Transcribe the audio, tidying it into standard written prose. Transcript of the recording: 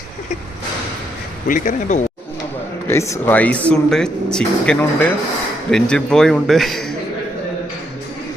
പുള്ളിക്കാരൻ കണ്ടു. ഗൈസ്, റൈസുണ്ട്, ചിക്കനുണ്ട്, രഞ്ജിത് ബ്രോയ് ഉണ്ട്.